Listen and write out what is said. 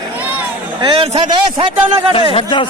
এর সাইড দাও না গাড়ি।